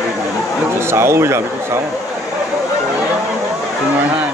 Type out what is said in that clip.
Số 6 bây giờ, số 6. Hai.